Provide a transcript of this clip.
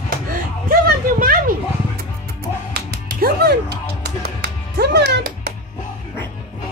Come on to mommy. Come on. Come on.